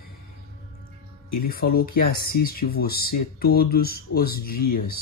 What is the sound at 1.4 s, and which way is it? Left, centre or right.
Speech, left.